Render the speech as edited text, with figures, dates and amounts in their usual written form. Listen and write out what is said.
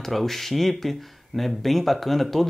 O chip, né, bem bacana, todos